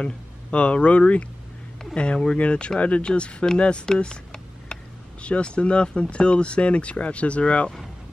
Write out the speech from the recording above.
Rotary, and we're gonna try to just finesse this just enough until the sanding scratches are out.